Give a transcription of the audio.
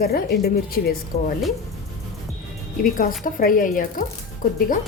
ఎండుమిర్చి వేసుకోవాలి. ఇవి కాస్త ఫ్రై అయ్యాక కొద్దిగా